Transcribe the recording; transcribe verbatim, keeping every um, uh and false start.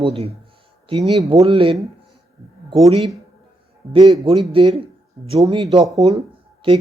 মোদী। তিনি বললেন, গরিব গরিবদের জমি দখল।